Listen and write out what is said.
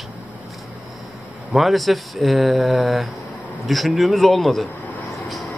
Maalesef düşündüğümüz olmadı.